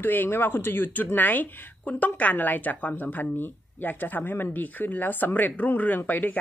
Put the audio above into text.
ตัวเองไม่ว่าคุณจะอยู่จุดไหน คุณต้องการอะไรจากความสัมพันธ์นี้ อยากจะทำให้มันดีขึ้นแล้วสำเร็จรุ่งเรืองไปด้วยกัน